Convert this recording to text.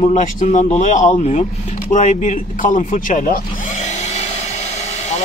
Çamurlaştığından dolayı almıyor. Burayı bir kalın fırçayla.